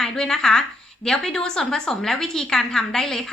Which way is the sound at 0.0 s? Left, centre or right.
Centre.